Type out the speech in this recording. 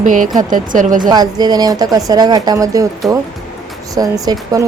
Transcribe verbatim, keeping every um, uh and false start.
भेळ खातात सर्वजण. वाजले आणि आता कसारा घाटामध्ये होतो. सनसेट पण.